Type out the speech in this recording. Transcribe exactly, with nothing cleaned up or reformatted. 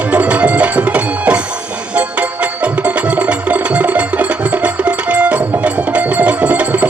(no speech)